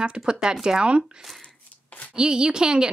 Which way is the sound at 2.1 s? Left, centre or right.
Centre.